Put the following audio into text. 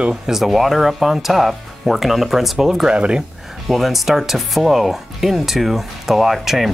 Is the water up on top, working on the principle of gravity, will then start to flow into the locked chamber.